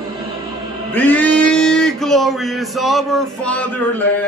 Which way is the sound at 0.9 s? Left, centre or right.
Centre.